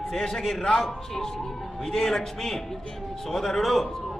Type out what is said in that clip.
శేషగిరిరావు విజయలక్ష్మి సోదరుడు.